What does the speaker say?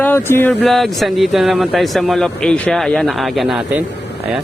Out to your vlogs. Andito na naman tayo sa Mall of Asia. Ayan, ang aga natin. Ayan.